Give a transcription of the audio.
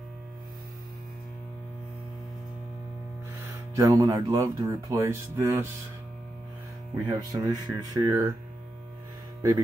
Gentlemen, I'd love to replace this. We have some issues here. Maybe.